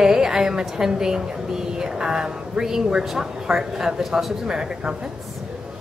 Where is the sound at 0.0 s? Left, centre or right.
Centre.